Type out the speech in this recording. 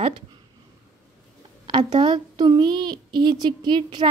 आता तुम्ही ही चिक्की ट्राय.